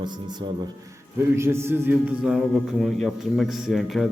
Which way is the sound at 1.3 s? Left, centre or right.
Centre.